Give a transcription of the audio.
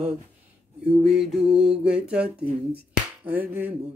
You will do greater things.